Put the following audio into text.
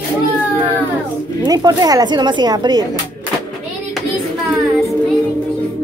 No importa, déjala así nomás sin abrir. Merry Christmas. Merry Christmas.